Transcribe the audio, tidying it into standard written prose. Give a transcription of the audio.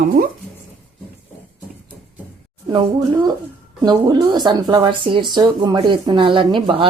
నువ్వులు, sunflower seeds, గుమ్మడి విత్తనాలన్నీ బాగా.